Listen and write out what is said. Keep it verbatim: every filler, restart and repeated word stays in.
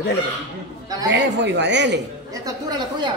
Dele, dele, fue, dele. Esta altura es la tuya.